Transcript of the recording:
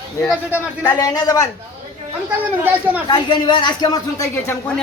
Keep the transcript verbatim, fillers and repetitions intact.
ঠিক আছে, এটা মারছি না। কাল এনে যাবেন। আমি কালকে নেবো, আজকে মারছি। কালকে নিবেন, আজকে আমার শুনতে গেছিলাম কোন।